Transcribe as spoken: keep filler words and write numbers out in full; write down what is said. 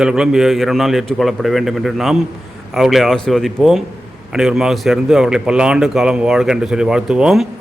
இறைவனால் ஏற்றுக்கொள்ளப்பட வேண்டும் என்று நாம் அவர்களை ஆசீர்வதிப்போம். அனைவருமாக சேர்ந்து அவர்களை பல்லாண்டு காலம் வாழ்க என்று சொல்லி வாழ்த்துவோம்.